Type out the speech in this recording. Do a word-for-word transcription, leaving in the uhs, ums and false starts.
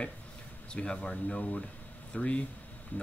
So we have our node three,